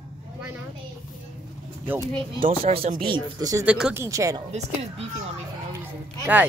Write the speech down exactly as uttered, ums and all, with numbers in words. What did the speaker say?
Why not? Yo, don't start some beef. This is the cooking channel. This kid is beefing on me for no reason. Guys.